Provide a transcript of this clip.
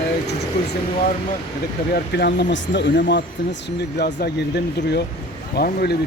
Çocuk özlemi var mı? Ya da kariyer planlamasında öne mi attınız? Şimdi biraz daha geride mi duruyor? Var mı öyle bir